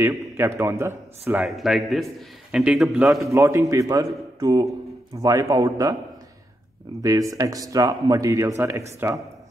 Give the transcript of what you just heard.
Kept on the slide like this, and take the blotting paper to wipe out this extra materials or extra.